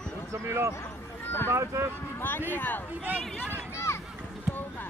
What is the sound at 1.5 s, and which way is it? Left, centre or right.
Speech, right.